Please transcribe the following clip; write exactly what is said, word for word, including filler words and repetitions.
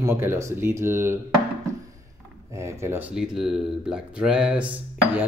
Que los Little, eh, que los Little Black Dress y.